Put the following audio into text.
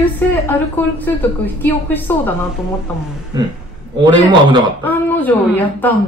急性アルコール中毒引き起こしそうだなと思ったもん。うん。俺も危なかった。案の定やったん。